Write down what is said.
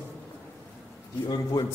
Die irgendwo im